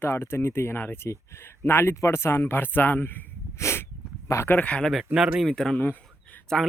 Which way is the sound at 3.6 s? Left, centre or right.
Left.